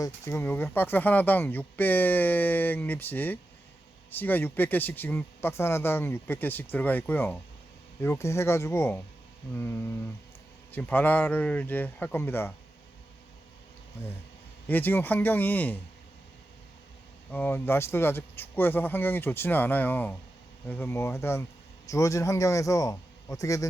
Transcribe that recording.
지금 여기 박스 하나당 600립씩, 씨가 600개씩 지금 박스 하나당 600개씩 들어가 있고요. 이렇게 해가지고 지금 발아를 이제 할 겁니다. 네. 이게 지금 환경이 날씨도 아직 춥고 해서 환경이 좋지는 않아요. 그래서 뭐 하여간 주어진 환경에서 어떻게든.